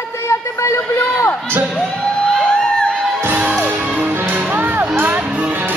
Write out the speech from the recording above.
Я тебе люблю! Дженніфер.